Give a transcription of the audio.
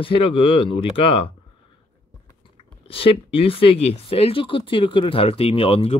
세력은 우리가 11세기 셀주크 튀르크를 다룰 때 이미 언급